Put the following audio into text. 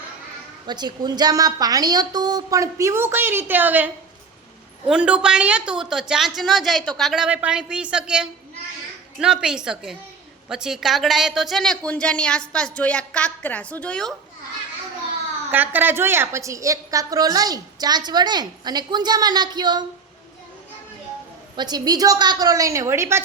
પછી કુંજામાં પાણી હતું, પણ પીવું કઈ રીતે હવે? ઊંડું પાણી હતું તો ચાંચ ન જાય, તો કાગડાભાઈ પાણી પી શકે? ન પી શકે. પછી કાગડાએ તો છે ને કુંજાની આસપાસ જોયા કાકરા. શું જોયું? કાકરા જોયા. પછી એક કાકરો લઈ ચાંચ વડે અને કુંજામાં નાખ્યો. પછી બીજો કાકરો લઈને વળી પાછો.